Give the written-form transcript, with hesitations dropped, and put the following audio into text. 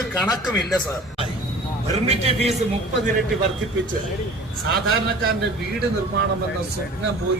കണക്കുമില്ല sir. Permit fees 30 ഇരട്ടി വർദ്ധിപ്പിച്ച് സാധാരണക്കാരന്റെ വീട് നിർമ്മാണമെന്ന സ്വപ്നം പോലും.